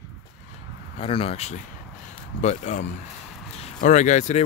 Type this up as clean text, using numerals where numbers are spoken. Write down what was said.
I don't know actually. But all right guys, today